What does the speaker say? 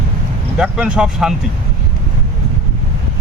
দেখবেন সব শান্তি।